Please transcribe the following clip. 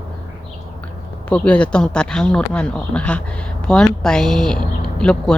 พวกเราจะต้องตัดหางนกนั่นออกนะคะ เพราะมันไป รบกวน